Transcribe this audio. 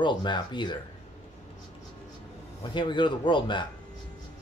World map either. Why can't we go to the world map?